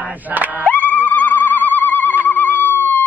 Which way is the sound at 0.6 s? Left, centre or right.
Left.